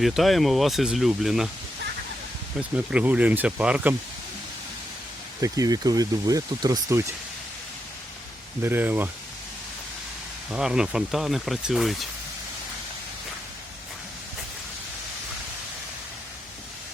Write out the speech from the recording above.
Вітаємо вас із Любліна. Ось ми прогулюємося парком. Такі вікові дуби тут ростуть. Дерева. Гарно фонтани працюють.